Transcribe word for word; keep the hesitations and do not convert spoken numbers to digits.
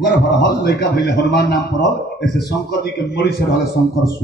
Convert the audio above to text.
गर्भ रहल, लड़का भइले हनुमान नाम पड़ल। ऐसे शंकर जी के मरी से रहल शंकर।